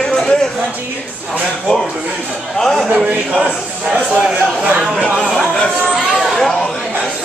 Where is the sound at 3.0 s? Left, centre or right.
Centre.